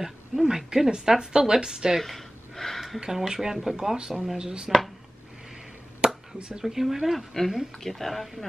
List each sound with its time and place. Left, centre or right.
0.0 s a woman's voice: centre
2.0 s gasp: centre
3.0 s a woman's voice: centre
4.1 s speech: centre
4.4 s speech: centre
4.6 s speech: centre
5.9 s a sound: centre
6.6 s a woman's voice: centre